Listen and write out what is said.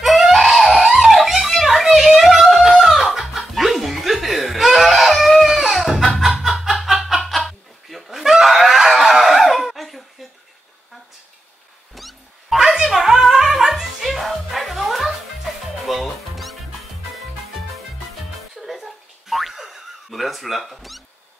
이건 뭔데? 귀엽다. 아이 귀엽다. 하지 마! 만지지 마! 아니 너무 뭐? 술래잡기. 너 내가 술래 할까?